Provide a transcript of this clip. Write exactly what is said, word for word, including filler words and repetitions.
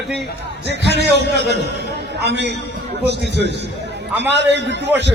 যেখানেই হোক না কেন আমি উপস্থিত হয়েছি। আমার এই মৃত্যুবর্ষে।